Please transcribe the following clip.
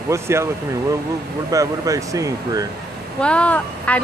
What's the outlook? I mean, what about your singing career? Well, I